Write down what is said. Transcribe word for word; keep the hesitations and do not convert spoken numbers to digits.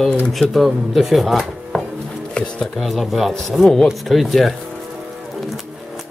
Что-то дофига, если так разобраться. Ну вот вскрытие.